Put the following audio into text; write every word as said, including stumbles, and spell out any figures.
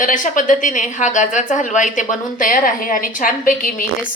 तर अशा पद्धतीने हा गाजराचा हलवा इथे बनवून तयार आहे आणि छानपैकी मी इथे.